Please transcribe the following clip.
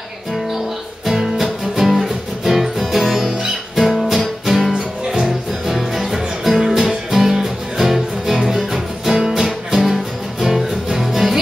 (no speech)